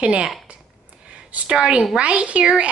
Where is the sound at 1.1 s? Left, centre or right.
Right.